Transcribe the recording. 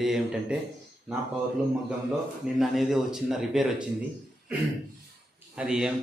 ఏమిటంటే నా పవర్లూమ్ మగ్గంలో నిన్న అనేది ఒక చిన్న రిపేర్ వచ్చింది. అది ఏం.